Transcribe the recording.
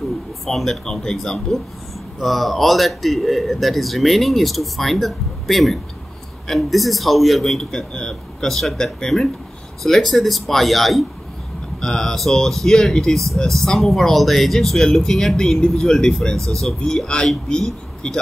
To form that counterexample. All that is remaining is to find the payment, and this is how we are going to construct that payment. So let's say this pi I. So here it is sum over all the agents. We are looking at the individual differences. So VIB theta